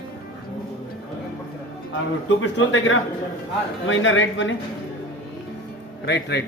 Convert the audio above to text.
Two piece stool ತೆಗಿರೋ. ಇನ್ನ right ಬನ್ನಿ, right right.